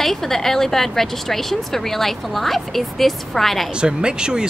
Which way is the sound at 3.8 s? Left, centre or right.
Centre.